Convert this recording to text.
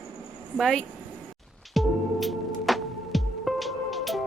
Bye.